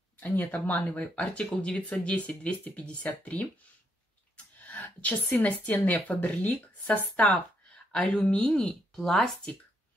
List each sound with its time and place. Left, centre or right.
0.2 s speech: left
4.6 s a sound: left
5.4 s speech: left
8.9 s speech: centre